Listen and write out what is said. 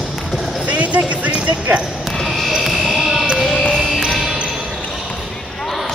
3チェック、3チェック。